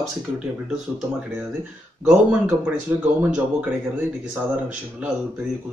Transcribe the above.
Security அப்படின்றது சுத்தமாக கிடையாது. கவர்மெண்ட் கம்பெனிஸ்லேயும் கவர்மெண்ட் ஜாபோ கிடைக்கிறது இன்றைக்கி சாதாரண விஷயம் இல்லை. அது ஒரு பெரிய.